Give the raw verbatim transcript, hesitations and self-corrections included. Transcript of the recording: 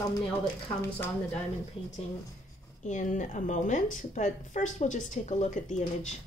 Thumbnail that comes on the diamond painting in a moment, but first we'll just take a look at the image.